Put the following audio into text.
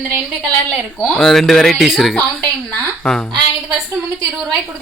இந்த ரெண்டு கலர்ல இருக்கும். ரெண்டு வெரைட்டிஸ் இருக்கு. ஃபவுண்டைன் தான். இது ஃபர்ஸ்ட் 320 ரூபாய்க்கு.